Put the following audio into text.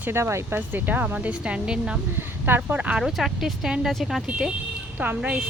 Mecheda bypass যেটা আমাদের স্ট্যান্ডের নাম। তারপর আরও 4টে স্ট্যান্ড আছে কাঁথিতে। তো আমরা এই